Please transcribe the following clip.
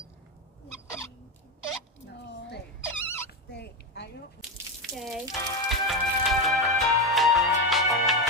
No, stay. Stay. I don't. Stay.